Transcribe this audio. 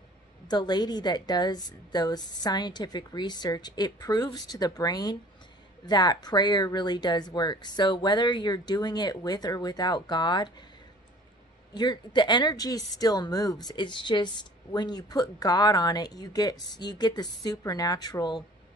The lady that does those scientific research, it proves to the brain that prayer really does work. So whether you're doing it with or without God, the energy still moves. It's just when you put God on it, you get the supernatural.